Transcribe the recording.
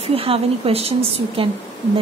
If you have any questions, you can